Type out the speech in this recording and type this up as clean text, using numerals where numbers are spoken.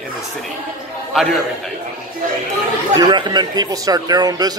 In the city. I do everything. Do you recommend people start their own business?